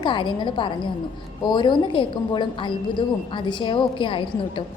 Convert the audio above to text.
കാര്യങ്ങൾ പറഞ്ഞു തന്നു. ഓരോന്ന് കേൾക്കുമ്പോഴും അത്ഭുതവും അതിശയവും ഒക്കെ ആയിരുന്നു കേട്ടോ.